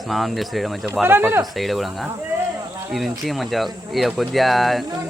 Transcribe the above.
స్నానం చేస్తారు. ఈడ మంచిగా వాటర్ ఫాల్స్ వస్తాయి. ఈడ కూడా ఈ నుంచి మంచిగా ఈడ కొద్దిగా.